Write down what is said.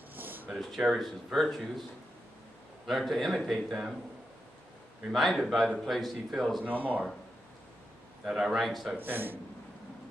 Let us cherish his virtues, learn to imitate them, reminded by the place he fills no more that our ranks are thinning.